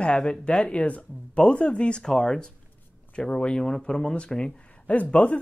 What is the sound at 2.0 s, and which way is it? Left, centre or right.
Speech, centre.